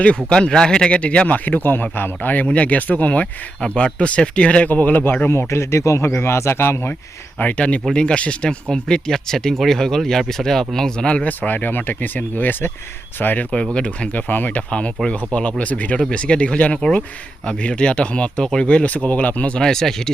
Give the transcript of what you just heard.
যদি শুকান ড্ৰাই হৈ থাকে, তেতিয়া মাখিটো কম হয় ফাৰ্মত আৰু এমনিয়া গেছটো কম হয় আৰু বাৰ্ডটো ছেফটি হৈ থাকে। ক'ব গ'লে বাৰ্ডৰ মৰ্টেলিটি কম হয়, বেমাৰ আজাৰ কম হয়। আৰু এতিয়া nipple drinker system complete ইয়াত ছেটিং কৰি হৈ গ'ল। ইয়াৰ পিছতে আপোনালোক জনালোৱে, চৰাইদেউ আমাৰ টেকনিচিয়ান গৈ আছে, চৰাইদেউত কৰিবগৈ দুখনকৈ ফাৰ্ম। এতিয়া ফাৰ্মৰ পৰিৱেশৰ পৰা অলপ লৈছোঁ। ভিডিঅ'টো বেছিকৈ দীঘলীয়া নকৰোঁ, ভিডিঅ'টো ইয়াতে সমাপ্ত কৰিবই লৈছোঁ। ক'ব গ'লে আপোনালোক জনাই দিছে হিট।